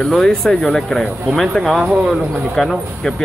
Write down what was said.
Él lo dice, yo le creo. Comenten abajo los mexicanos qué piensan.